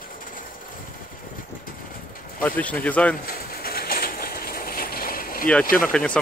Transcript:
Отличный дизайн. И оттенок они.